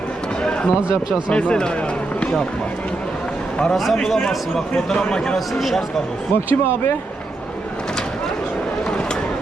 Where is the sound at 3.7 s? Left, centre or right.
Centre.